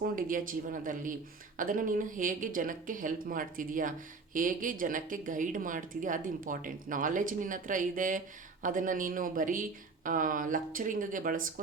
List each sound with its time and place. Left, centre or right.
0.2 s speech: right